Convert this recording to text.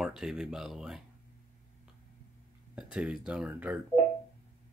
Smart TV, by the way. That TV's dumber than dirt.